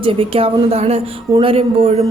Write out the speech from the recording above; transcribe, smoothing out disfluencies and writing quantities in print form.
ജപിക്കാവുന്നതാണ്. ഉണരുമ്പോഴും.